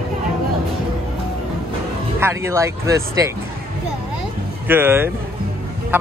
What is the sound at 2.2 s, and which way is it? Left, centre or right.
Speech, centre.